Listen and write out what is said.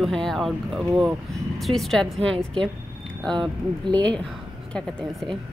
है और वो 3 स्टेप्स हैं इसके, ले क्या कहते हैं इसे।